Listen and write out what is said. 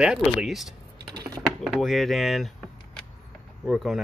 That released, we'll go ahead and work on